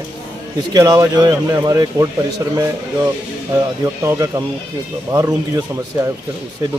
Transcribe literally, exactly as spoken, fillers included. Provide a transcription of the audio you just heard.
इसके अलावा जो है हमने हमारे कोर्ट परिसर में जो अधिवक्ताओं का कम बाहर रूम की जो समस्या है उसके उससे भी।